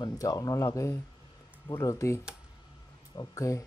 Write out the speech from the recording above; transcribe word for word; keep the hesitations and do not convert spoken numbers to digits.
Mình chọn nó là cái bút đầu tiên. Ok.